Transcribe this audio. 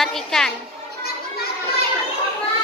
Ikan.